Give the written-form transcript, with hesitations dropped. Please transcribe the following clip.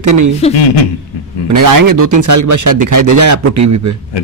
नहीं। मैंने कहा आएंगे 2-3 साल के बाद शायद दिखाई दे जाए आपको टीवी पे।